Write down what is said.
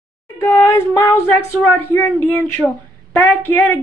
Hey guys, Miles Axlerod here in the intro, back yet again.